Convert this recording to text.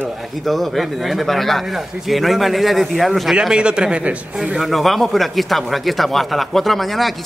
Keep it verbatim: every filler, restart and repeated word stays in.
Aquí todos, ven, vente para acá. Manera, sí, sí, que no hay manera de tirarlos a casa. Yo ya me he ido tres veces. Sí, no, nos vamos, pero aquí estamos, aquí estamos. Hasta las cuatro de la mañana aquí.